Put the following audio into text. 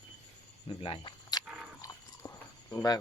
ไม่เป็นไร บ้า